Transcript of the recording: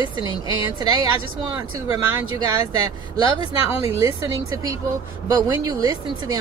Listening. And today I just want to remind you guys that love is not only listening to people, but when you listen to them,